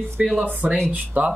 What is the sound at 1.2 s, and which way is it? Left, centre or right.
Speech, right.